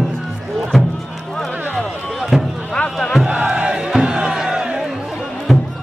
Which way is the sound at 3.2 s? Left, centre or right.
Right.